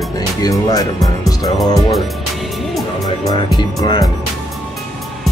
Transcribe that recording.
It ain't getting lighter, man. Just that hard work. On that grind, keep grinding.